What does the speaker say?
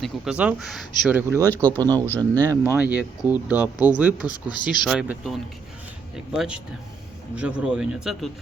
Указав, що регулювати клапана вже немає куди. По випуску всі шайби тонкі. Як бачите, вже вровень. Оце тут.